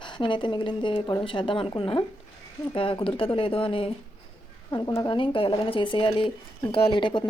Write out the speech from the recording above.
నేనైతే మిగిలింది పొడవు చేద్దాం అనుకున్నా, ఇంకా కుదురుతుందో లేదో అని అనుకున్నా, కానీ ఇంకా ఎలాగైనా చేసేయాలి, ఇంకా లేట్ అయిపోతుంది.